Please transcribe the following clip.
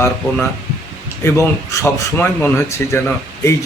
আর্পনা, এবং সব সময় মনে হচ্ছে যেন এই।